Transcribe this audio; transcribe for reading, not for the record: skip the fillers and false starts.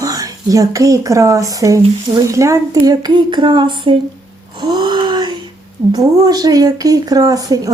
Який красень! Ви гляньте, який красень! Ой, Боже, який красень!